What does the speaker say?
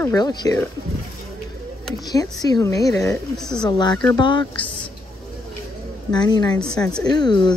Real cute. I can't see who made it. This is a lacquer box. 99 cents. Ooh,